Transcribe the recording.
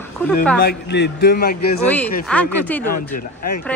Les deux magasins préférés. Un côté l'autre. Angela. Un.